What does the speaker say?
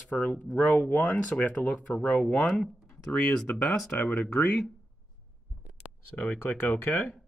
For row 1, so we have to look for row 1. 3 is the best, I would agree. So we click OK.